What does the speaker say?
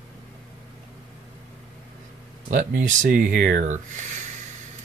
Let me see here.